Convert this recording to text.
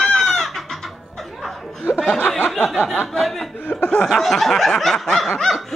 Baby, look at this, baby.